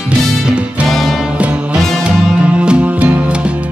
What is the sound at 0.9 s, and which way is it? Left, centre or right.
Music, centre.